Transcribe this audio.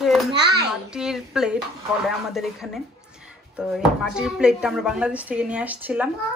মাটির প্লেট বলে আমাদের এখানে। তো এই মাটির প্লেটটা আমরা বাংলাদেশ থেকে নিয়ে আসছিলাম।